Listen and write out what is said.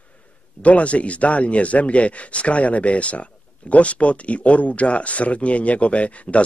Dolaze iz daljnje zemlje, s kraja nebesa, Gospod i oruđa srdnje njegove da.